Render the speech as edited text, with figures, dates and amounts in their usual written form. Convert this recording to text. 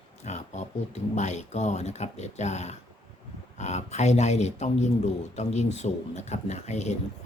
พอพูดถึงใบก็นะครับ เดี๋ยวจะ ภายในเนี่ยต้องยิ่งดูต้องยิ่งซูมนะครับนะให้เห็น